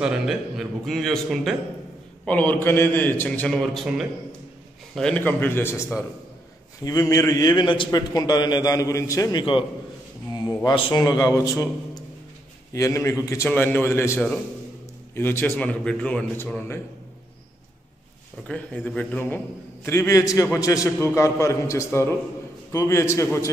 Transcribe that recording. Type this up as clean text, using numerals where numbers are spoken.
అండి. మీరు బుకింగ్ చేసుకుంటే వాళ్ళ వర్క్ అనేది చిన్న చిన్న వర్క్స్ ఉన్నాయి, అవన్నీ కంప్లీట్ చేసేస్తారు. ఇవి మీరు ఏవి నచ్చి పెట్టుకుంటారనే దాని గురించే మీకు వాష్రూమ్లో కావచ్చు, ఇవన్నీ మీకు కిచెన్లో అన్నీ వదిలేశారు. ఇది వచ్చేసి మనకు బెడ్రూమ్ అండి, చూడండి. ఓకే, ఇది బెడ్రూము. 3 BHKకి వచ్చేసి 2 కార్ పార్కింగ్ చేస్తారు. 2 BHKకి వచ్చేసి.